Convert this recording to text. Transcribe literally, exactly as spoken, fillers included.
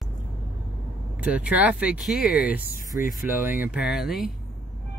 So traffic here is free flowing apparently.